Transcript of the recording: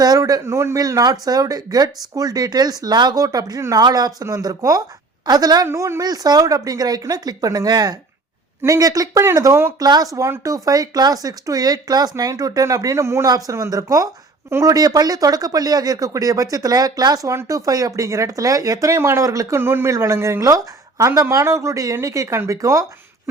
Served, noon meal not served, get school details, log out அப்படின்னு நாலு option வந்திருக்கும். அதில் noon meal served அப்படிங்கிற ஐக்கனை கிளிக் பண்ணுங்கள். நீங்கள் click பண்ணினதும் class 1 to 5, class 6 to 8, class 9 to 10 அப்படின்னு மூணு ஆப்ஷன் வந்திருக்கும். உங்களுடைய பள்ளி தொடக்க பள்ளியாக இருக்கக்கூடிய பட்சத்தில் கிளாஸ் 1 to 5 அப்படிங்கிற இடத்துல எத்தனை மாணவர்களுக்கு நூன் மீல் வழங்குறீங்களோ அந்த மாணவர்களுடைய எண்ணிக்கை காண்பிக்கும்.